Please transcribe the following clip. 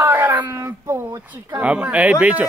Gran puchica. Ah, ey, bicho.